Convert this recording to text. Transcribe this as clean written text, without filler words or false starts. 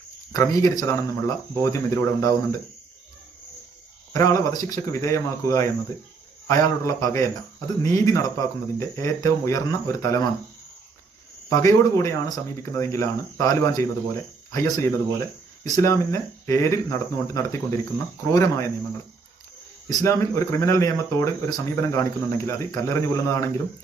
ക്രമീകരിച്ചതാണെന്നുമുള്ള ബോധ്യം ഇതിലൂടെ ഉണ്ടാവുന്നുണ്ട്. ഒരാളെ വധശിക്ഷയ്ക്ക് വിധേയമാക്കുക എന്നത് അയാളോടുള്ള പകയല്ല, അത് നീതി നടപ്പാക്കുന്നതിന്റെ ഏറ്റവും ഉയർന്ന ഒരു തലമാണ്. പകയോടുകൂടിയാണ് സമീപിക്കുന്നതെങ്കിലാണ് താലിബാൻ ചെയ്യുന്നത് പോലെ, IS ചെയ്യുന്നത് പോലെ ഇസ്ലാമിന്റെ പേരിൽ നടത്തിക്കൊണ്ടിരിക്കുന്ന ക്രൂരമായ നിയമങ്ങൾ. ഇസ്ലാമിൽ ഒരു ക്രിമിനൽ നിയമത്തോട് ഒരു സമീപനം കാണിക്കുന്നുണ്ടെങ്കിൽ അത് കല്ലെറിഞ്ഞു കൊല്ലുന്നതാണെങ്കിലും.